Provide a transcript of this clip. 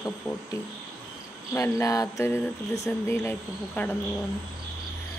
പൊട്ടി വല്ലാത്തൊരു പ്രതിസന്ധിയിലാണ് ഇപ്പോൾ കടന്നു പോകുന്നത്.